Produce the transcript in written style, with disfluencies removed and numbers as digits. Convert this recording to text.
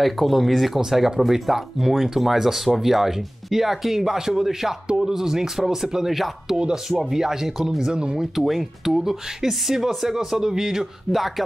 Economiza e consegue aproveitar muito mais a sua viagem. E aqui embaixo eu vou deixar todos os links para você planejar toda a sua viagem economizando muito em tudo. E se você gostou do vídeo, dá aquela